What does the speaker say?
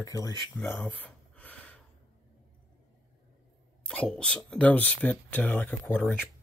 Circulation valve holes. Those fit like a 1/4 inch.